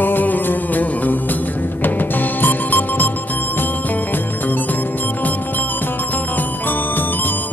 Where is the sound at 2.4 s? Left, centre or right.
Left.